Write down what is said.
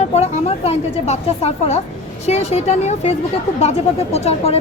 পরে আমার ক্লায়েন্টের যে বাচ্চা সারফরাজ, সে সেটা নিয়েও ফেসবুকে খুব বাজেভাবে প্রচার করে।